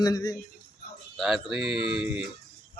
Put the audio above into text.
రాత్రి.